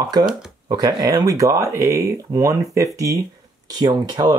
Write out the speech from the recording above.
Okay, and we got a 150 Keone Kela.